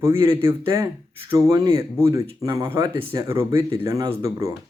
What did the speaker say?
Повірити в те, що вони будуть намагатися робити для нас добро.